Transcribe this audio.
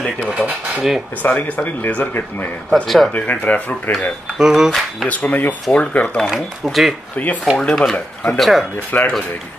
लेके बताऊं जी, ये सारी की सारी लेजर किट में है। अच्छा, आप देख रहे हैं dry fruit tray है। ये इसको मैं ये फोल्ड करता हूँ जी, तो ये फोल्डेबल है, अच्छा। ये फ्लैट हो जाएगी।